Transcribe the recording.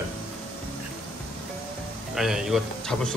아니야, 이거 잡을 수.